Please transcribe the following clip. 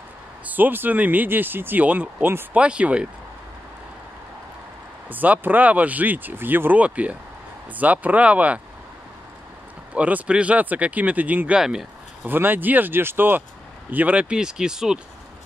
Собственной медиасети он впахивает за право жить в Европе, за право распоряжаться какими-то деньгами, в надежде, что Европейский суд